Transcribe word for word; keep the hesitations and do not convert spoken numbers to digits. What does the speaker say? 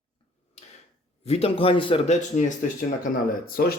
Witam, kochani, serdecznie, jesteście na kanale Coś.